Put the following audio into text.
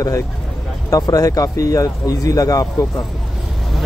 रहे? टफ रहे काफ़ी या इजी लगा आपको काफ़ी?